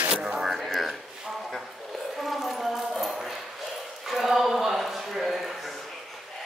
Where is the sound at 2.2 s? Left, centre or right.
Centre.